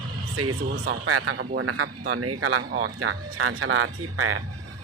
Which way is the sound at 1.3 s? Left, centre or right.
Right.